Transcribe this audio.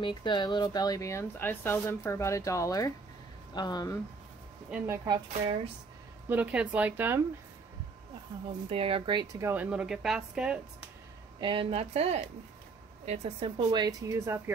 Make the little belly bands. I sell them for about $1 in my craft fairs. Little kids like them. They are great to go in little gift baskets, and that's it. It's a simple way to use up your